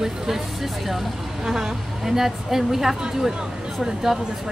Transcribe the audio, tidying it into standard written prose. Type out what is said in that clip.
With this system, and we have to do it sort of double this way.